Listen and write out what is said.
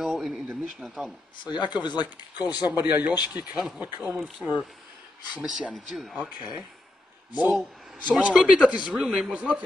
Know in the Mishnah and Talmud. So Yaakov is like call somebody a Yoshki, kind of a common for Messianic Jew. Okay. So it could be that his real name was not.